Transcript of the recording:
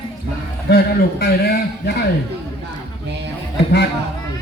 เอิ้นเอาลูกไปนะ ยาย ท่าน